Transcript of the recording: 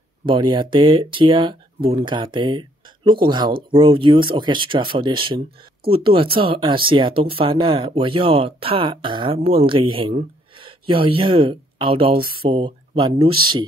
Bosnia teb thiab Bulgaria teb. Lub koom haum World Youth Orchestra Foundation kuj tuaj txog Asia toob fab naj uas yog thaj av muaj nqis heev, yog yawg Adolfo Vanucci.